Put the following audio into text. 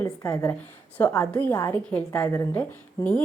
ತಿಳಿಸ್ತಾ ಇದ್ದಾರೆ. ಸೊ ಅದು ಯಾರಿಗೆ ಹೇಳ್ತಾ ಇದ್ದಾರೆ ಅಂದರೆ ನೀರು.